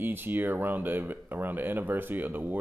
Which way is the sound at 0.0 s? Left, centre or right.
Right.